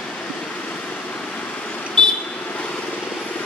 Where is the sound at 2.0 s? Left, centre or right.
Left.